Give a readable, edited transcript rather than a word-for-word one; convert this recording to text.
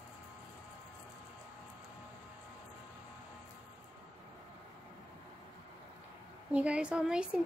You guys all nice and